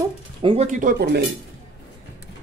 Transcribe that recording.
Un huequito de por medio.